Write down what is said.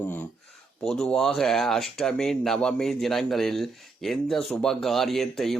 பொதுவாக அஷ்டமி நவமி தினங்களில் எந்த சுப காரியத்தையும்